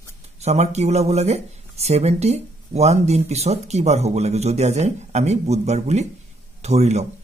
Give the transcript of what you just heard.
চ' আমাৰ কি ওলাব লাগে? 71 দিন পিছত কি বাৰ হ'ব লাগে, যদি আজি আমি বুধবাৰ বুলি ধৰি লওঁ।